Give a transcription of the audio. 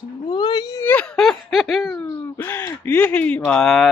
Uy! Yee!